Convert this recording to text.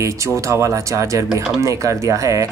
चौथा वाला चार्जर भी हमने कर दिया है।